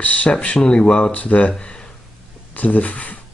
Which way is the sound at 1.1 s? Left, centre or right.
Left.